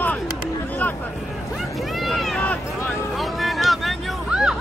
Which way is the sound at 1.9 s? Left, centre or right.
Centre.